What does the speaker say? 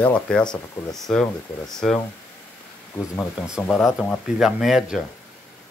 Bela peça para coleção, decoração, custo de manutenção barato, é uma pilha média.